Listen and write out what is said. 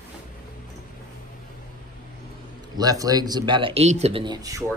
Left leg's about an eighth of an inch short.